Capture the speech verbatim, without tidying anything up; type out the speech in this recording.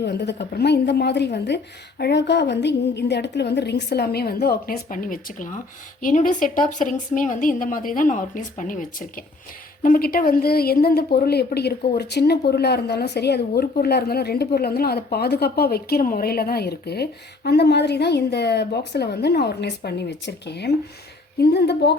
வந்ததுக்கப்புறமா இந்த மாதிரி வந்து அழகாக வந்து இங் இந்த இடத்துல வந்து ரிங்ஸ் எல்லாமே வந்து ஆர்கனைஸ் பண்ணி வச்சுக்கலாம். என்னுடைய செட் ஆஃப்ஸ் ரிங்ஸுமே வந்து இந்த மாதிரி தான் நான் ஆர்கனைஸ் பண்ணி வச்சுருக்கேன். நம்மக்கிட்ட வந்து எந்தெந்த பொருள் எப்படி இருக்கோ, ஒரு சின்ன பொருளாக இருந்தாலும் சரி, அது ஒரு பொருளாக இருந்தாலும் ரெண்டு பொருளாக இருந்தாலும் அதை பாதுகாப்பாக வைக்கிற முறையில் தான் இருக்குது. அந்த மாதிரி தான் இந்த பாக்ஸில் வந்து நான் ஆர்கனைஸ் பண்ணி வச்சுருக்கேன். இந்தந்த பாக்ஸ்.